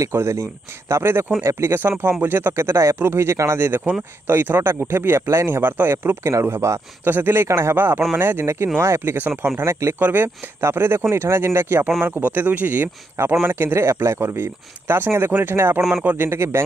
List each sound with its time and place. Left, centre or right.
0.0 s speech: right
9.9 s speech: right
16.3 s speech: right